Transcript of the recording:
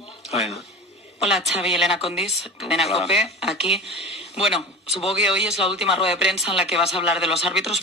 Elena. Hola, Xavi, Elena Condis, Cadena Hola. COPE, aquí. Bueno, supongo que hoy es la última rueda de prensa en la que vas a hablar de los árbitros.